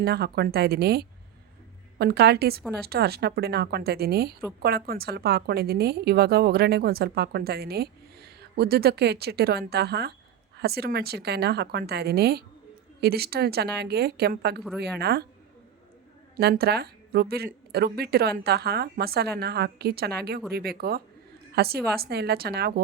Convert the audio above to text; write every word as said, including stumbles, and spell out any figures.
ಹಾಕ್ಕೊಳ್ತಾ ಇದ್ದೀನಿ. ಒಂದು ಕಾಲು ಟೀ ಸ್ಪೂನಷ್ಟು ಅರಿಶಿನ ಪುಡಿನ ಹಾಕ್ಕೊಳ್ತಾ ಇದ್ದೀನಿ. ರುಬ್ಕೊಳ್ಳೋಕೆ ಒಂದು ಸ್ವಲ್ಪ ಹಾಕ್ಕೊಂಡಿದ್ದೀನಿ. ಇವಾಗ ಒಗ್ಗರಣೆಗೆ ಒಂದು ಸ್ವಲ್ಪ ಹಾಕ್ಕೊಳ್ತಾ ಇದ್ದೀನಿ. ಉದ್ದುದ್ದಕ್ಕೆ ಹೆಚ್ಚಿಟ್ಟಿರುವಂತಹ ಹಸಿರು ಮೆಣಸಿನ್ಕಾಯಿನ ಹಾಕ್ಕೊಳ್ತಾ ಇದ್ದೀನಿ. ಇದಿಷ್ಟು ಚೆನ್ನಾಗಿ ಕೆಂಪಾಗಿ ಹುರಿಯೋಣ. ನಂತರ ರುಬ್ಬಿ ರುಬ್ಬಿಟ್ಟಿರುವಂತಹ ಮಸಾಲೆನ ಹಾಕಿ ಚೆನ್ನಾಗಿ ಹುರಿಬೇಕು. ಹಸಿ ವಾಸನೆ ಎಲ್ಲ ಚೆನ್ನಾಗಿ.